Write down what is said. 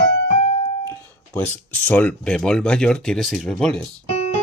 Pues sol bemol mayor tiene 6 bemoles.